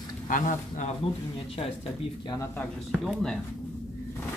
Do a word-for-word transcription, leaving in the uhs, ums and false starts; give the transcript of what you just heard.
Она, внутренняя часть обивки, она также съемная.